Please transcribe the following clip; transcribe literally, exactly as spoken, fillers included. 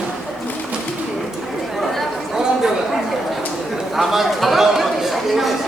다만 잘 나오면 돼.